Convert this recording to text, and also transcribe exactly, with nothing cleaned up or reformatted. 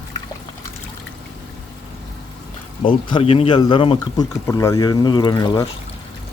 Balıklar yeni geldiler ama kıpır kıpırlar, yerinde duramıyorlar.